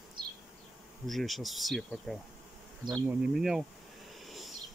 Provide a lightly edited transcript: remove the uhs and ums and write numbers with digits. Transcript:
Уже сейчас все пока. Давно не менял.